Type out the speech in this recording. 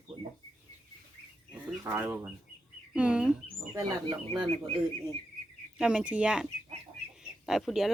ผล มันไปขายบ่มัน ไปหลัดหลอกแล้วนะบ่อื่นเอง เราแม่นสิย้านไปผู้เดียว